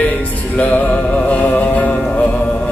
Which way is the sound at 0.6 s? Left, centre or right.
Left.